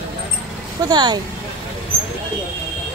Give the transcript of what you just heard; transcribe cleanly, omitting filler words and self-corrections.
কোথায়?